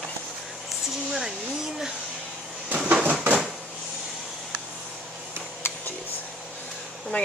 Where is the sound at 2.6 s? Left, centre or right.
Right.